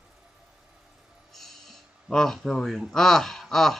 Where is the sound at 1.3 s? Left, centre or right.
Centre.